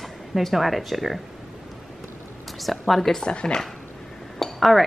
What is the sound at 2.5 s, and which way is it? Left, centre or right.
Speech, centre.